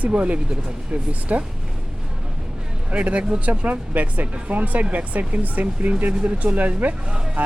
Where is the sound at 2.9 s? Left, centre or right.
Right.